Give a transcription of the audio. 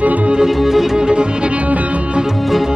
(no speech)